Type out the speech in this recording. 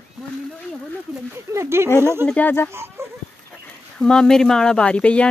बोली लो, ये बोलो कि लगे। ले जा, जा। मामे री माला भारी पई।